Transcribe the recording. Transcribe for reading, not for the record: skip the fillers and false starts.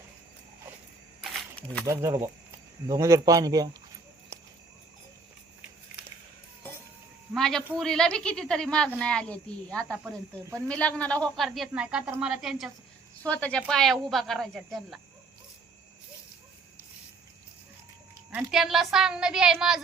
बस झालं बा, दोन हजार पाणी प्या. माझ्या पुरीला बी कितीतरी मागण्या आली ती आतापर्यंत, पण मी लग्नाला होकार देत नाही. का तर मला त्यांच्या स्वतःच्या पाया उभा करायच्या त्यांना, आणि त्यांना सांगणं बी आहे माझं.